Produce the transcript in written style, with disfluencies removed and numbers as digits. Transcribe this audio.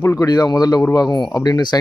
தொப்புள் கொடி தான் முதல்ல உருவாகும் அப்படின்னு.